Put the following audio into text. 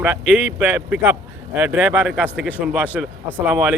আমরা এই pick up ড্রাইভারের কাছ থেকে শুনবো। আসলে আসসালামু আলাইকুম।